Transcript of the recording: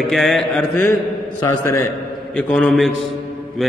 क्या है? अर्थशास्त्र है, इकोनॉमिक्स।